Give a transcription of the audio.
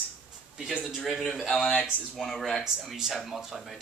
Because the derivative of ln x is 1 over x, and we just have multiplied by